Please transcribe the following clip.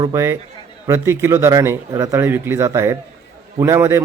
रुपये प्रति किलो दराने रताळे विकली जात आहेत. पुण्यामध्ये.